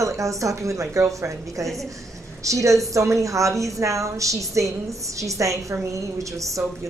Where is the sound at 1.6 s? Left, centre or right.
Centre.